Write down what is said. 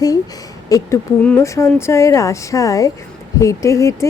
একটু পুণ্য সঞ্চয়ের আশায় হেঁটে হেঁটে।